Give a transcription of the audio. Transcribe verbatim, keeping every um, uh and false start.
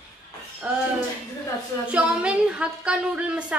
Chowmein hakka noodle masala.